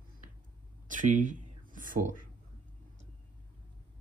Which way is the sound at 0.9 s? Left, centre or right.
Right.